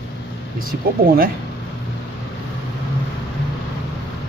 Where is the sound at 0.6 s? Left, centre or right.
Right.